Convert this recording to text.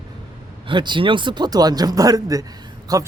진영 스퍼트 완전 빠른데. 갑자기.